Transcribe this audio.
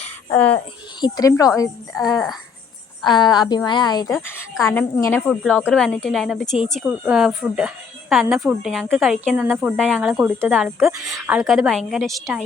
ഇത്രയും അഭിമാനമായത്. കാരണം ഇങ്ങനെ ഫുഡ് ബ്ലോഗർ വന്നിട്ടുണ്ടായിരുന്നു. അപ്പോൾ ചേച്ചി ഫുഡ് തന്ന ഫുഡ്, ഞങ്ങൾക്ക് കഴിക്കാൻ തന്ന ഫുഡാണ് ഞങ്ങൾ കൊടുത്തത് ആൾക്ക്. ആൾക്കത് ഭയങ്കര ഇഷ്ടമായി.